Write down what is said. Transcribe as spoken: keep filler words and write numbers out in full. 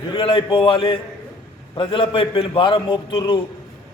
విడుదలైపోవాలి. ప్రజలపై పెను భారం మోపుతుర్రు.